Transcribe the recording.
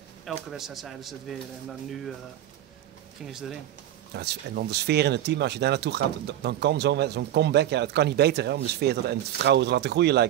Elke wedstrijd zeiden ze het weer en dan nu gingen ze erin. Ja, en dan de sfeer in het team, als je daar naartoe gaat, dan kan zo'n comeback, ja, het kan niet beter, hè, om de sfeer en het vertrouwen te laten groeien, lijkt.